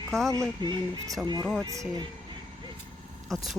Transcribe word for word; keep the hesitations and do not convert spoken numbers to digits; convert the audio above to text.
Кали в мене в цьому році.